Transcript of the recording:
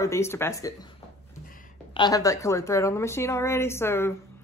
Or the Easter basket. I have that colored thread on the machine already, so.